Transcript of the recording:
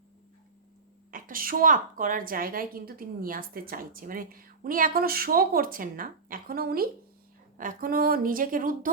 একটা show up করার জায়গায় কিন্তু তিনি নিয়ে আসতে চাইছে। মানে উনি এখনও শো করছেন না, এখনও নিজেকে রুদ্ধ।